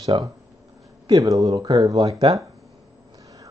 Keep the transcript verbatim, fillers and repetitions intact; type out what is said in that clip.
So give it a little curve like that.